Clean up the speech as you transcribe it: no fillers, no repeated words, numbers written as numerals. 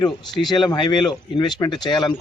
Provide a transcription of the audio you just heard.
మీరు శ్రీశైలం హైవేలో ఇన్వెస్ట్మెంట్ చేయాలనుకుంటే.